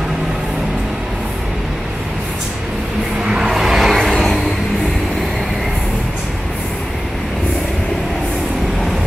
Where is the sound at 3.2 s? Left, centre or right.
Centre.